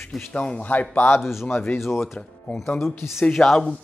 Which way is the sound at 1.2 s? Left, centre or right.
Centre.